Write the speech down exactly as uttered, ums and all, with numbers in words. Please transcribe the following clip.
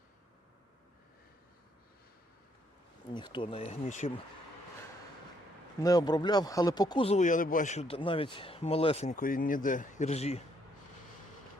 Ніхто не, нічим не обробляв, але по кузову я не бачу навіть малесенької ніде іржі.